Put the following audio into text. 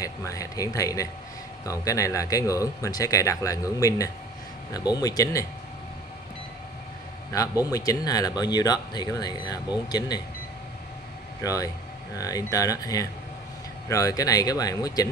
Mà hiển thị nè. Còn cái này là cái ngưỡng mình sẽ cài đặt là ngưỡng min nè, là 49 nè. Đó, 49 hay là bao nhiêu đó thì cái này là 49 nè. Rồi enter đó ha. Rồi cái này các bạn muốn chỉnh.